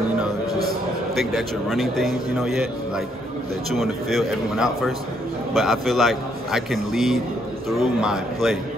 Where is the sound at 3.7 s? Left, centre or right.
Centre.